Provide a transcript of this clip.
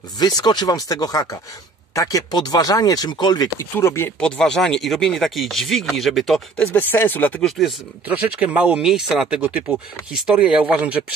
Wyskoczy wam z tego haka. Takie podważanie czymkolwiek i tu robię podważanie i robienie takiej dźwigni, żeby to jest bez sensu, dlatego że tu jest troszeczkę mało miejsca na tego typu historię. Ja uważam, że